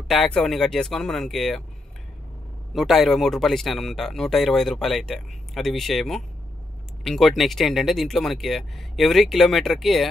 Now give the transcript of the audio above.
Tax అవన్నీ cut చేసుకొని మనకి 123 రూపాయలు ఇచ్చినారనమాట. 125 రూపాయలు అయితే అది విషయము. ఇంకోటి నెక్స్ట్ ఏంటంటే దీంట్లో మనకి ఎవ్రీ కిలోమీటర్కి